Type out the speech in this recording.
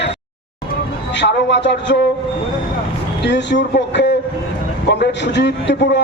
সারং আচার্য, টিএসইউর পক্ষে কমরেড সুজিত ত্রিপুরা।